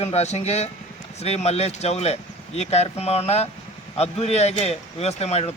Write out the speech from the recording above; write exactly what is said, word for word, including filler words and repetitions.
ರಾಶಿಂಗೆ, ಶ್ರೀ ಮಲ್ಲೇಶ್ ಚೌಗ್ಲೆ ಈ ಕಾರ್ಯಕ್ರಮವನ್ನು ಅದ್ಧೂರಿಯಾಗಿ ವ್ಯವಸ್ಥೆ ಮಾಡಿರುತ್ತಾರೆ.